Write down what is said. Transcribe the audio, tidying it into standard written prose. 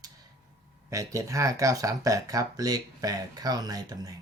875 938 ครับ เลข 8 เข้าในตำแหน่ง